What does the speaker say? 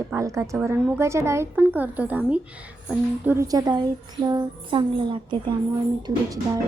पालकाचं वरण मुगाच्या डाळीत पण करतो आम्ही, पण तुरीच्या डाळीतलं चांगलं लागते, त्यामुळे मी तुरीची डाळ.